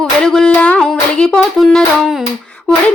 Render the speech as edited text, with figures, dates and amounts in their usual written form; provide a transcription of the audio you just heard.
వెలుగుల్లా వెలిగిపోతున్నదో. ఒడి.